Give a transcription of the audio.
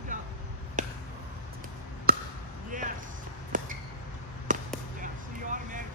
Yes. Yeah, see, you automatically.